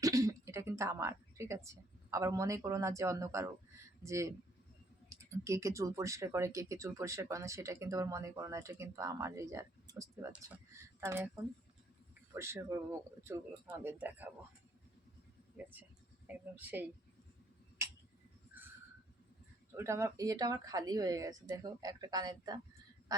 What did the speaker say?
এটা কিন্তু আমার, ঠিক আছে? আবার মনে করো না যে অন্য কারো, যে কে কে চুল পরিষ্কার করে, কে কে চুল পরিষ্কার করে না, সেটা কিন্তু আবার মনে করো না, এটা কিন্তু আমার রেজার, বুঝতে পারছো? তা আমি এখন পরিষ্কার করবো চুলগুলো, তোমাদের দেখাবো, ঠিক আছে? একদম সেই চুলটা আমার, ইয়েটা আমার খালি হয়ে গেছে, দেখো একটা কানেরটা।